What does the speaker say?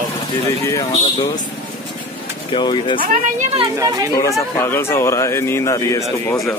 ये देखिए हमारा दोस्त क्या हो गया इसको, थोड़ा सा पागल सा हो रहा है, नींद आ रही है इसको बहुत ज़्यादा।